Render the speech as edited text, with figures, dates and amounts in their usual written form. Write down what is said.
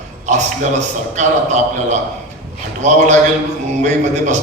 असलेलं सरकार आता आपल्याला हटवावं लागेल. मुंबईमध्ये.